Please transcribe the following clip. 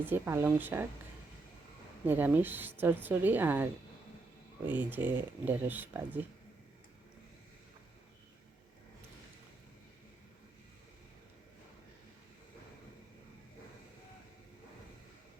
যে পালং শাক নিরামিষ চচ্চড়ি আর ওই যে ঢেঁড়স ভাজি।